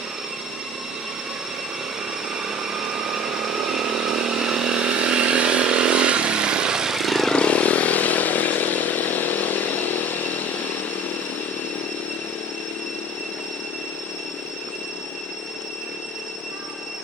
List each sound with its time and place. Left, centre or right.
2.4 s vehicle: centre
7.3 s chainsaw: left